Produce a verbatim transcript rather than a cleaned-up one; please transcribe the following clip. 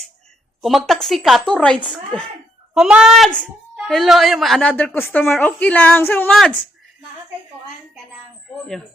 Kung magtaxi ka, two rides. Humads! Hello, ay, another customer. Okay lang. Sir Humads. Naa kay kuan kanang Yeah.